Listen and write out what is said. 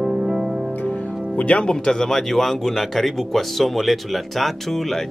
Hujambo mtazamaji wangu na karibu kwa somo letu la tatu la.